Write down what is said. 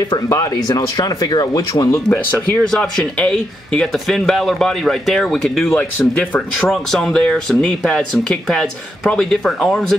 Different bodies, and I was trying to figure out which one looked best. So here's option A. You got the Finn Balor body right there. We could do like some different trunks on there, some knee pads, some kick pads, probably different arms.